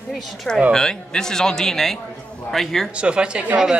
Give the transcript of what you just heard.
Maybe you should try it. Really? This is all DNA? Right here? So if I take all that